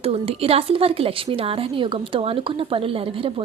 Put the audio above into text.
ఉంది. ఈ రాశుల వారికి లక్ష్మీనారాయణ యోగంతో అనుకున్న పనులు నెరవేరబోతున్నాయి.